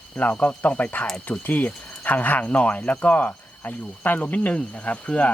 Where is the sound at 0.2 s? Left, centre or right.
Left.